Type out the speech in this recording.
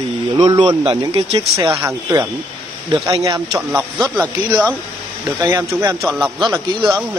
Thì luôn luôn là những cái chiếc xe hàng tuyển được anh em chọn lọc rất là kỹ lưỡng, được anh em chúng em chọn lọc rất là kỹ lưỡng.